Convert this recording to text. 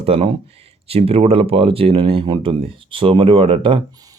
తనం చింపిరిగుడ్డల పాలు చేయనని ఉంటుంది. సోమరివాడట.